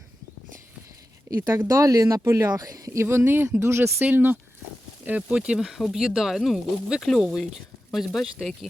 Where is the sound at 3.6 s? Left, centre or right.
Right.